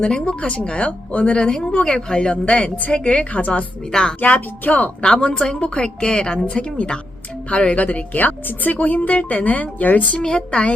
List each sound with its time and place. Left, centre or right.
0.0 s speech: left
3.9 s speech: centre
4.4 s speech: left
5.0 s speech: left
10.2 s speech: left